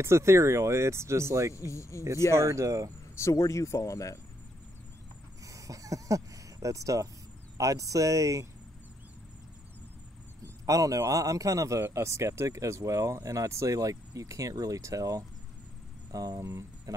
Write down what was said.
It's ethereal. It's just like, it's hard to... So where do you fall on that? That's tough. I'd say, I don't know. I'm kind of a skeptic as well, and I'd say, like, you can't really tell. And